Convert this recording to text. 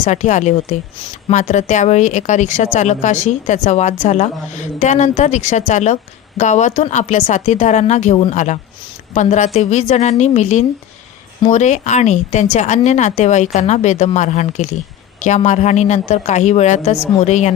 साठी आले होते. मात्र त्यावेळी एका रिक्षाचालकाशी त्याचा वाद झाला. त्यानंतर रिक्षाचालक गावातून आपल्या साथीदारांना घेऊन आला. 15 ते 20 जणांनी मिलिंद मोरे आणि त्यांच्या अन्य नातेवाईकांना बेदम मारहाण केली. या मारहाणीनंतर काही वेळातच मोरे यांना.